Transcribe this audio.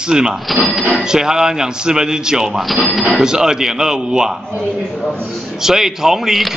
4嘛，所以他刚刚讲9/4嘛，就是2.25瓦。所以同理。